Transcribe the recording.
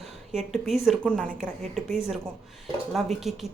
8 piece இருக்கும்னு நினைக்கிறேன். 8 piece இருக்கும். எல்லாம் விக்கி.